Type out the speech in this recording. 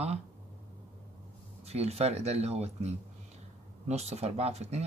في الفرق ده اللي هو 2، نص في 4 في 2.